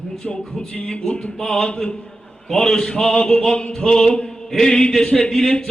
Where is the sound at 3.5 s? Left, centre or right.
Left.